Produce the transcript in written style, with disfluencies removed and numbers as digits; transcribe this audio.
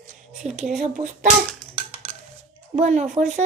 Si quieres apostar. Bueno, fuerza.